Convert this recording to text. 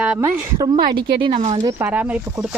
ரொம்ப அடிக்கடி நம்ம வந்து பராமரிப்பு கொடுக்க.